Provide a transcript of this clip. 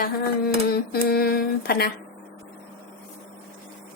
ง พะนะ